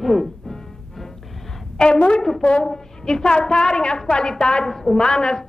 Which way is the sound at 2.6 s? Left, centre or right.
Left.